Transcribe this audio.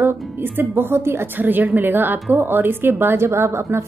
इससे बहुत ही अच्छा रिजल्ट मिलेगा आपको। और इसके बाद जब आप अपना